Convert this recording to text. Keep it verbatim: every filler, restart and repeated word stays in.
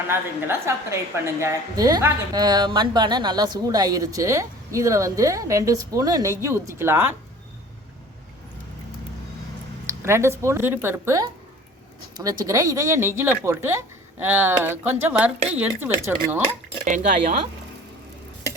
பண்ணாதீங்களா subscribe பண்ணுங்க. இது மண்பானை நல்லா சூடாயிருச்சு. இதில் வந்து ரெண்டு ஸ்பூனு நெய் ஊற்றிக்கலாம். ரெண்டு ஸ்பூன் முந்திரி பருப்பு வச்சுக்கிறேன். இதையே நெய்யில் போட்டு கொஞ்சம் வறுத்து எடுத்து வச்சிடணும். வெங்காயம்.